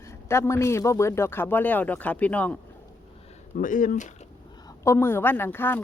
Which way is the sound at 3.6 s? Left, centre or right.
Left.